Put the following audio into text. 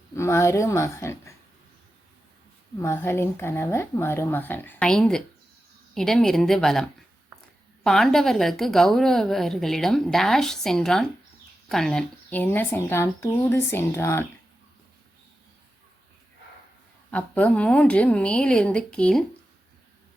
மருமகன். மகளின் கணவர் மருமகன். 5 இடமிருந்து வலம். பாண்டவர்களுக்கு கௌரவர்களிடம் டேஷ் சென்றான் கண்ணன். என்ன சென்றான்? தூது சென்றான். அப்போ 3 மேலிருந்து கீழ்.